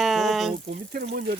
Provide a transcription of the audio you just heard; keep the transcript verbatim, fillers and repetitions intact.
그, 그 밑에는 먼저.